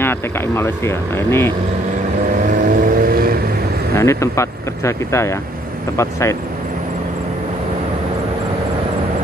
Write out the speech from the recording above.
TKI Malaysia. Nah, ini tempat kerja kita ya, tempat site.